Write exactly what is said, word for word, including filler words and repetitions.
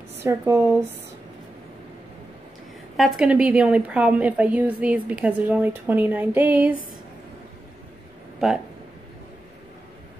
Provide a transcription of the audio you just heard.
Circles. That's gonna be the only problem if I use these because there's only twenty-nine days. But